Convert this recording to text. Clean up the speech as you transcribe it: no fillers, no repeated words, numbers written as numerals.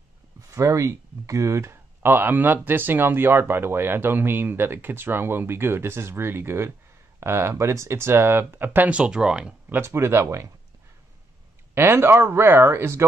Very good. Oh, I'm not dissing on the art, by the way. I don't mean that a kid's drawing won't be good. This is really good. But it's a pencil drawing. Let's put it that way. And our rare is